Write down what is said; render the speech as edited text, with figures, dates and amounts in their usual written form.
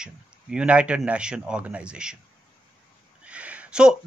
United Nations Organization. So